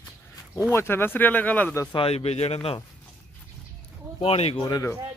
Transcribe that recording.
اوں اچھا نرسری والے غلط ݙسائی بھئی جیڑھے نا پاݨی کوں ݙیو۔